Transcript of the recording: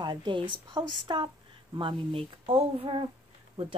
5 days post-op, mommy makeover with